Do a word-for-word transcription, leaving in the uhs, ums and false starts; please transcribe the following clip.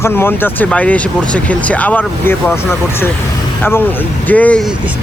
মন চাচ্ছে বাইরে এসে পড়ছে, খেলছে, আবার গিয়ে পড়াশোনা করছে এবং যে।